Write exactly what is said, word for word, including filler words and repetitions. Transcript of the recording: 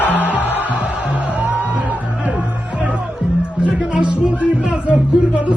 Ej, ej, czekam, aż młody Mazoch, kurwa, do.